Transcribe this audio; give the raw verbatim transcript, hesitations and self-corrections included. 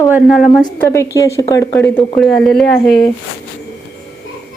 वरणाला मस्तपैकी अशी कडकडीत उकळी आलेली आहे.